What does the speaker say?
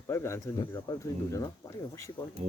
5 안 터진데 나 5 터진데 오잖아? 빠르면 확실히 빠르.